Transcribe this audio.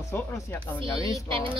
Nosotros y hasta donde Sí, también.